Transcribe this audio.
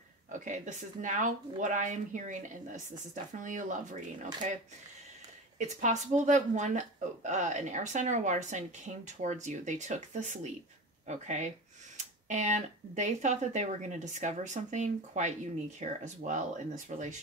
Okay, this is now what I am hearing in this. This is definitely a love reading, okay? It's possible that one, an air sign or a water sign came towards you. They took this leap, okay? And they thought that they were going to discover something quite unique here as well in this relationship.